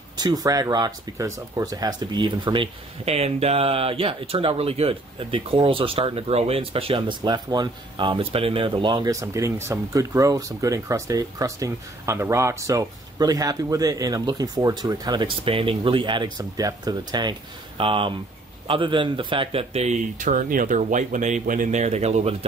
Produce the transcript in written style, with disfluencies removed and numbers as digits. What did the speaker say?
Two frag rocks because, of course, it has to be even for me. And yeah, it turned out really good. The corals are starting to grow in, especially on this left one. It's been in there the longest. I'm getting some good growth, some good encrusting on the rocks. So really happy with it, and I'm looking forward to it kind of expanding, really adding some depth to the tank. Other than the fact that they turn, you know, they're white when they went in there, they got a little bit of